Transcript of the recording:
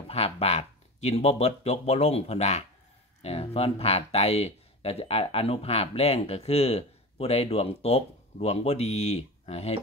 ภาพบาท กินบ่เบิดจกบ่ลงเพิ่นว่า เพิ่นผ้าไตรก็จะอานุภาพแรงก็คือ ผู้ใดดวงตก ดวงบ่ดี ให้